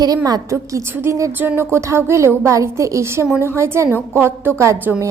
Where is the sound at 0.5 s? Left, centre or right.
Right.